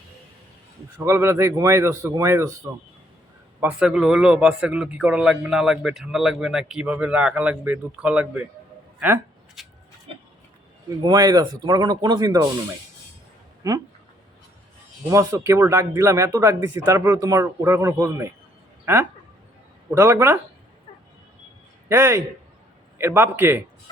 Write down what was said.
সকালবেলা থেকে ঘুমাই যাচ্ছ, ঘুমাই যাচ্ছ। বাচ্চাগুলো হলো, বাচ্চাগুলো কি করা লাগবে না লাগবে, ঠান্ডা লাগবে না, কিভাবে রাখা লাগবে, দুধ খাওয়া লাগবে, হ্যাঁ তুমি ঘুমাই যাচ্ছ, তোমার কোনো কোনো চিন্তা ভাবনা নাই। হুম, ঘুমাচ্ছ, কেবল ডাক দিলাম, এত ডাক দিচ্ছি, তারপরে তোমার ওঠার কোনো খোঁজ নেই। হ্যাঁ, ওঠা লাগবে না? এই, এর বাপকে?